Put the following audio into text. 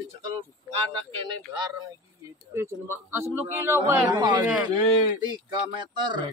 Cekel anak kene bareng iki. 10 kilo kowe. 3 meter.